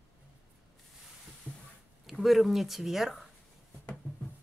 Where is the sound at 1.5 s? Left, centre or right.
Centre.